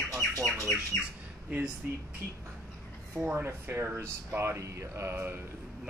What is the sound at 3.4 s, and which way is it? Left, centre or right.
Speech, right.